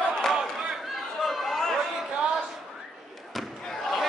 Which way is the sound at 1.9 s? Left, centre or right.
Centre.